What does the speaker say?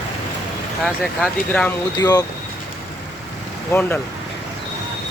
આ છે ખાદી ગ્રામ ઉદ્યોગ ગોંડલ.